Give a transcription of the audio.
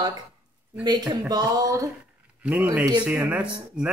Make him bald. Mini-Mate, see, and that's